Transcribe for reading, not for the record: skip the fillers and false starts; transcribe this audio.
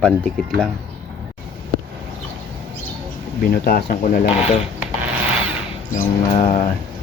Pandikit lang. Binutasan ko na lang ito ng